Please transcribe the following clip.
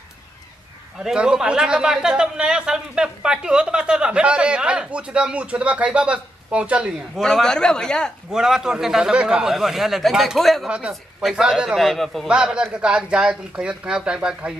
अरे वो मोहल्ला का बात है, तब नया साल में पार्टी होत बा तो रहबे ना। अरे खाली पूछ दा, मुंह छुदबा खइबा बस पहुंचल ही है। गोड़वा घर में भैया। गोड़वा तोड़ के डाल, गोड़वा बहुत बढ़िया लगे। देखो एगो हाँ, तो पैसा दे रहा बा बदल के कहा कि जाए तुम खैयत खाए टाइम पर खाई।